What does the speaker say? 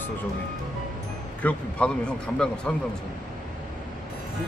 저기 교육비 받으면 형 담배 한 갑 사준다면서.